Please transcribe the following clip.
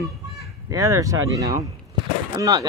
The other side, you know. I'm not